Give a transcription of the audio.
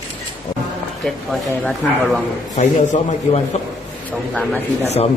เพชรพอใจ วัดทุ่งเขาหลวง ไฟต์นี้เราซ้อมมากี่วันครับ 2-3 อาทิตย์ครับ ซ้อม